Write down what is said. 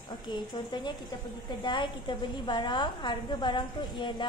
Okey, contohnya kita pergi kedai, kita beli barang, harga barang tu ialah